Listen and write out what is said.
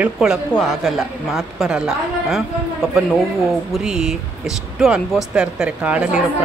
ಹೇಳ್ಕೊಳ್ಳೋಕ್ಕೂ ಆಗಲ್ಲ, ಮಾತು ಬರಲ್ಲ. ಪಾಪ ನೋವು ಉರಿ ಎಷ್ಟು ಅನುಭವಿಸ್ತಾ ಇರ್ತಾರೆ ಕಾಡಲ್ಲಿರೋ.